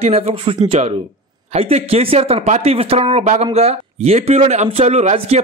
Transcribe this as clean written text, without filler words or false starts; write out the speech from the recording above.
నేతలకు సూచించారు. అయితే కేసీఆర్ తన పార్టీ విస్తరణలో భాగంగా ఏపీలోని అంశాలు రాజకీయ